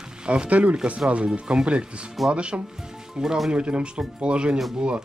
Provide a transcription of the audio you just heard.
Автолюлька сразу идет в комплекте с вкладышем, выравнивателем, чтобы положение было.